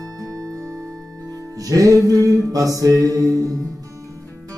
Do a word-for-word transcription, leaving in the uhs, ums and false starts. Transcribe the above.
J'ai vu passer.